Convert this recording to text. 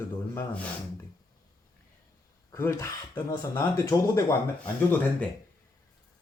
얼마나 많은데. 그걸 다 떠나서 나한테 줘도 되고 안 줘도 된대.